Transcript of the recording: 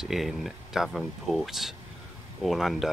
In Davenport, Orlando.